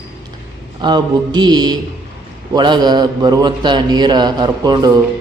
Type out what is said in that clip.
ಆ ಬುಗ್ಗಿ ಒಳಗೆ ಬರುವಂಥ ನೀರು ಹರ್ಕೊಂಡು.